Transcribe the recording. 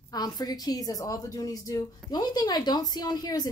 For your keys, as all the Doonies do. The only thing I don't see on here is